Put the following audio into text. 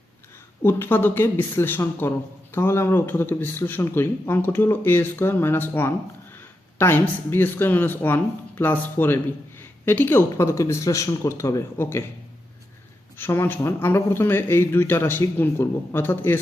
উৎপাদকে বিশ্লেষণ করো। তাহলে আমরা উৎপাদকে বিশ্লেষণ করি। অঙ্কটি হলো a square minus one times b square minus one plus four a b। এটিকে উৎপাদকে বিশ্লেষণ করতে হবে। ওকে, সমান সমান আমরা প্রথমে এই দুইটা রাশি গুণ করব, অর্থাৎ এ।